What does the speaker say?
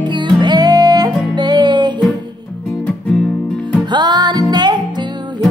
You've ever made. Honey, they do.